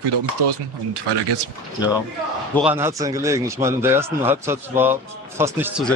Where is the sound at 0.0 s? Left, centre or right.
Right.